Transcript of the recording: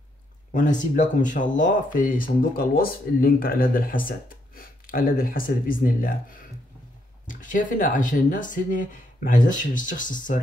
وأنا هسيب لكم ان شاء الله في صندوق الوصف ال link علاج الحسد، علاج الحسد بإذن الله. شايف هنا عشان الناس هنا ما عايزاش الشخص الصريح.